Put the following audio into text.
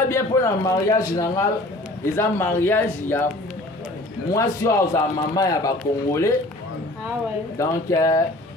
Bien, mpona mariage na nga, eza mariage ya mwasi oyo azala mama ya Bacongolais. Ah ouais. Donc.